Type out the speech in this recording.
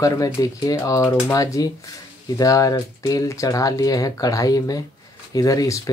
में देखिए, और उमा जी इधर तेल चढ़ा लिए हैं कढ़ाई में। इधर इस।